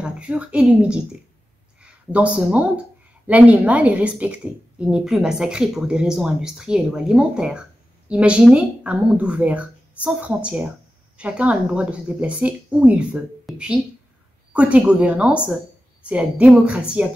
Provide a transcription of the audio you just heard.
Et l'humidité. Dans ce monde, l'animal est respecté. Il n'est plus massacré pour des raisons industrielles ou alimentaires. Imaginez un monde ouvert, sans frontières. Chacun a le droit de se déplacer où il veut. Et puis, côté gouvernance, c'est la démocratie.